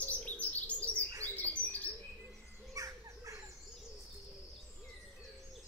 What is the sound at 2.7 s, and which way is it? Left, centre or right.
Bird, right.